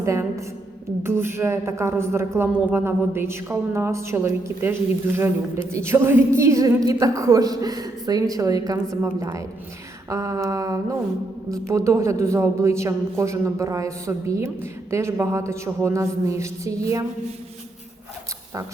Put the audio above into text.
Дуже така розрекламована водичка у нас. Чоловіки теж її дуже люблять. І чоловіки, і жінки також своїм чоловікам замовляють. Ну, по догляду за обличчям кожен обирає собі. Теж багато чого на знижці є. Так.